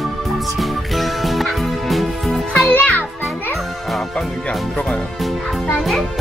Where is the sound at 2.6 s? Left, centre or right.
Left.